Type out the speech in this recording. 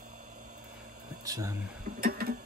Let's